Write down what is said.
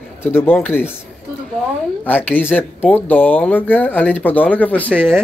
Tudo bom, Cris? Tudo bom. A Cris é podóloga. Além de podóloga, você é?